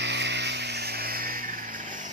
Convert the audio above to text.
(no speech)